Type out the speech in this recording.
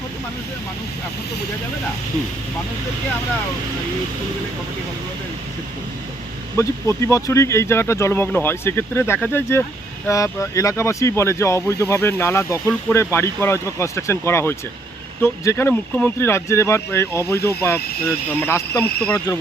মানুষ এখন তো বোঝা যাবে না, মানুষদেরকে আমরা এই স্কুলগুলো, কমিটি হলগুলোতে শিফট করছি। বলছি, প্রতি বছরই এই জায়গাটা জলমগ্ন হয়, সেক্ষেত্রে দেখা যায় যে এলাকাবাসী বলে যে অবৈধভাবে নালা দখল করে বাড়ি করা হয়েছে বা কনস্ট্রাকশন করা হয়েছে। তো যেখানে মুখ্যমন্ত্রী রাজ্যের এবার এই অবৈধ বা রাস্তা মুক্ত করার জন্য।